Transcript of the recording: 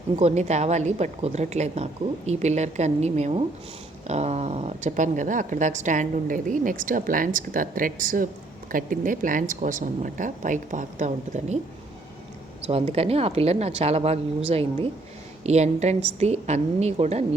ఇంకొన్ని తేవాలి, బట్ కుదరట్లేదు నాకు. ఈ పిల్లర్కి అన్నీ మేము చెప్పాను కదా, అక్కడ దాకా స్టాండ్ ఉండేది. నెక్స్ట్ ఆ ప్లాంట్స్కి థ్రెడ్స్ కట్టిందే ప్లాంట్స్ కోసం అనమాట, పైకి పాకుతూ ఉంటుందని. సో అందుకని ఆ పిల్లర్ నాకు చాలా బాగా యూజ్ అయింది. ఈ ఎంట్రన్స్ది అన్నీ కూడా.